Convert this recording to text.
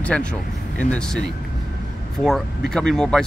Potential in this city for becoming more